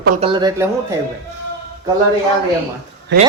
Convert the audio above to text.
Purple colour એટલે શું થાય ભાઈ? કલર એ આવે એમાં. હે?